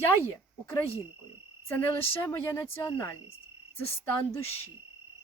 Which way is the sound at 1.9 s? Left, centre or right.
Left.